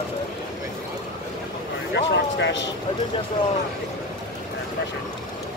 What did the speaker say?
Alright, guess wrong, Stash. I did guess wrong. Alright, pressure.